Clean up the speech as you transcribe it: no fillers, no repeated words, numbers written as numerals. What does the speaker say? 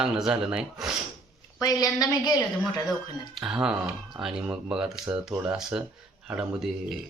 सांगणं झालं नाही. पहिल्यांदा मी गेले होते मोठ्या दवाखान्यात. हां, आणि मग बघा तसं थोडं असं हाडामध्ये.